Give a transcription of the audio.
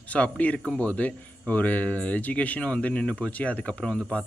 So அப்படி இருக்கும்போது ஒரு எஜுகேஷனும் வந்து நின்று போச்சு. அதுக்கப்புறம் வந்து.